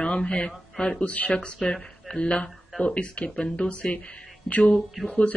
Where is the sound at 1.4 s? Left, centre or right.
Left.